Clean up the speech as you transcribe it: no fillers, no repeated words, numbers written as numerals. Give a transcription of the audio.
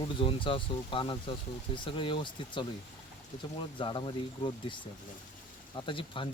Route झोनचा असो, पानांचा असो, ते सगळं व्यवस्थित चालू आहे. त्याच्यामुळं झाडामध्ये ग्रोथ दिसते आपल्याला. आता जी फांदी.